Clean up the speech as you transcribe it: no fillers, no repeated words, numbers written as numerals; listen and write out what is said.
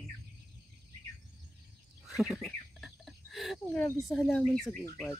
Grabe sa halaman sa gubat.